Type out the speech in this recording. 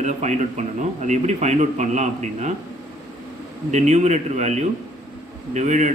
Find out பண்ணணும். அது எப்படி ஃபைண்ட் அவுட் பண்ணலாம் அப்படின்னா, இந்த numerator value divided.